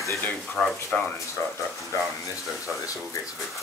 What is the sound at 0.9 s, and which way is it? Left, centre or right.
Speech, centre.